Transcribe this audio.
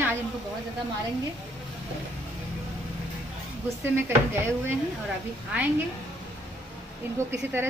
आज इनको बहुत ज़्यादा मारेंगे। गुस्से में कहीं गए हुए हैं और अभी आएंगे। इनको किसी तरह।